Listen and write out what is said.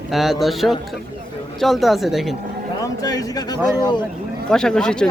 দর্শক চলতে আছে দেখেন, কষাকষি।